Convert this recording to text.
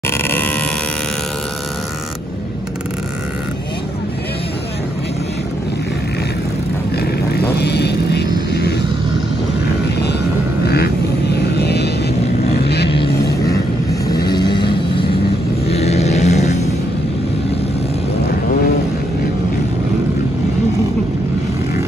(no speech)